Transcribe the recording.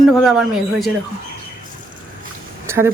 ভাবে আবার মেঘ হয়েছে দেখো ছাদে।